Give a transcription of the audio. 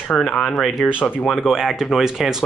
Turn on right here. So if you want to go active noise canceling,